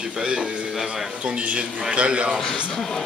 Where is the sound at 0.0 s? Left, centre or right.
Right.